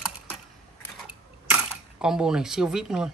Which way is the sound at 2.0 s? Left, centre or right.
Centre.